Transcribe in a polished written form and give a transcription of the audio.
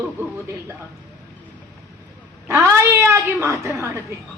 ಹೋಗುವುದಿಲ್ಲ. ತಾಯಿಯಾಗಿ ಮಾತನಾಡಬೇಕು.